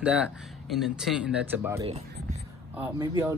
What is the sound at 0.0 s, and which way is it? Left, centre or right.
Speech, centre.